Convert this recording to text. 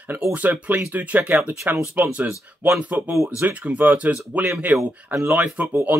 And also, please do check out the channel sponsors, OneFootball, Zouch Converters, William Hill and Live Football.